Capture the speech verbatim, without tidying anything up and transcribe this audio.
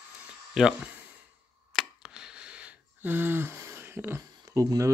Ja. Äh, ja. Ruben Neves.